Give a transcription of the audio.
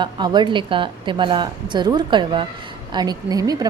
आवडले का ते मला जरूर कळवा आणि नेहमीप्रमाणे.